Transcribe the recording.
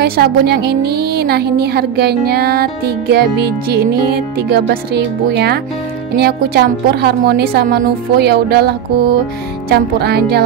Sabun yang ini, nah ini harganya 3 biji ini 13.000 ya. Ini aku campur Harmoni sama Nuvo, ya udahlah aku campur aja.